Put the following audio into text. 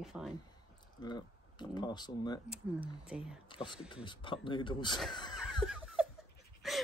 Fine. Yeah, I'll pass on that. Oh dear. I'll stick to my pot noodles.